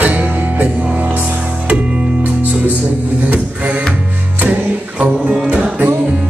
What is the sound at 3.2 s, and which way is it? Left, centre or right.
Music, right.